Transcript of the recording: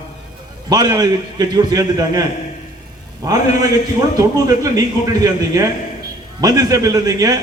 பாரதிய ஜனதா கட்சி கூட சேர்ந்துட்டாங்க. பாரதிய ஜனதா கட்சி கூட 98 நீங்க கூட்டணி சேர்ந்தீங்க, மந்திரி சபையில் இருந்தீங்க.